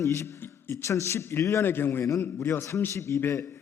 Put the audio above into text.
2011년의 경우에는 무려 32배